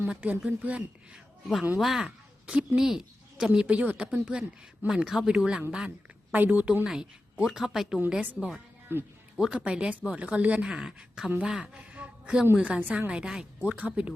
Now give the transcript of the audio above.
มาเตือนเพื่อนๆ หวังว่าคลิปนี้จะมีประโยชน์ต่อเพื่อนๆหมั่นเข้าไปดูหลังบ้าน ไปดูตรงไหน กดเข้าไปตรง dashboard กดเข้าไป dashboard แล้วก็เลื่อนหาคำว่า เครื่องมือการสร้างรายได้ กดเข้าไปดู